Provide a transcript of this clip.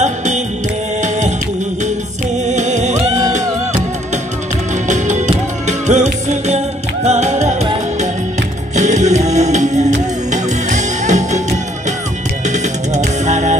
내 인생 웃으며 걸어왔던 길이 아니야.